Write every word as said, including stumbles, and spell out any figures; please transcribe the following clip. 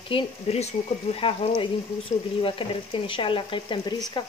Laakiin bariis wuu ka buuxaa, hore waa idinkugu soo geliyay, waa ka dharagteen insha Allah qaybtan bariiska.